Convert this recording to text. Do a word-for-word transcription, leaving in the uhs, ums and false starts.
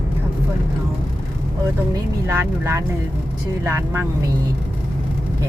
ทัฟเฟิลเฮาส์เออ ตรงนี้มีร้านอยู่ร้านหนึ่งชื่อร้านมั่งมี